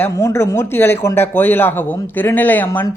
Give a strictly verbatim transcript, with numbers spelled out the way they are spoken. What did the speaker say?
மூன்று மூர்த்திகளை கொண்ட கோயிலாகவும் திருநிலை அம்மன்.